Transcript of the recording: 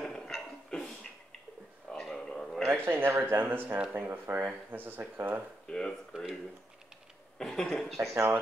Oh, that went the wrong way. I've actually never done this kind of thing before. This is like cool. Yeah, it's crazy. Technology.